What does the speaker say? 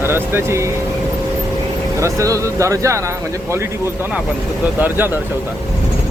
रस्त्याचा जो दर्जा ना, म्हणजे क्वालिटी बोलतो ना आपण, तो दर्जा दर्शवतात.